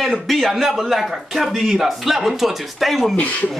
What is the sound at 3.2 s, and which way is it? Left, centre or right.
Speech, left.